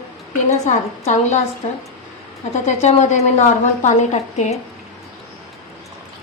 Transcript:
पिणं चांगलं असतं. आता त्याच्यामध्ये मी नॉर्मल पाणी टाकते.